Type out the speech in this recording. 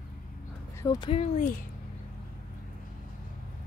So apparently.